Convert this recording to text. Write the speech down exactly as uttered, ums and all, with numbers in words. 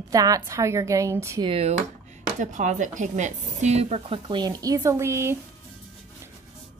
That's how you're going to deposit pigment super quickly and easily.